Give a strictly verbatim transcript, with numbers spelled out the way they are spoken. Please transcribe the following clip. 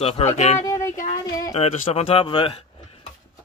Stuff, hurricane. I got it, I got it. All right, there's stuff on top of it.